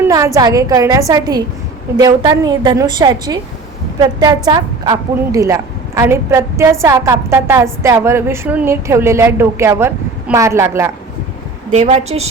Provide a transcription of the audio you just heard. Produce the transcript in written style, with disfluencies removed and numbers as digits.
जागे करण्यासाठी देवतांनी धनुष्याची प्रत्यचा कापून दिला आणि प्रत्यचा कापताच त्यावर विष्णूंनी ठेवलेल्या डोक्यावर मार लागला. देवाची.